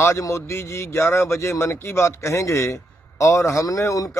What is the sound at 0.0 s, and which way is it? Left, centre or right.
A man's voice, left.